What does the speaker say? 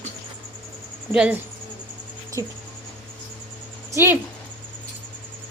Chip chip.